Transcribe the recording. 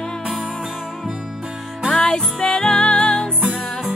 A esperança.